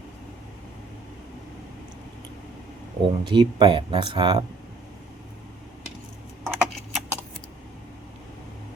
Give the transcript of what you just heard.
องค์ที่8นะครับ